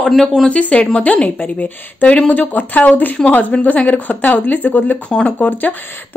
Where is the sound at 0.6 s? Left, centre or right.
Left.